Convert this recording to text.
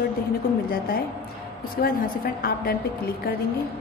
देखने को मिल जाता है। उसके बाद यहाँ से फ्रेंड आप डन पे क्लिक कर देंगे।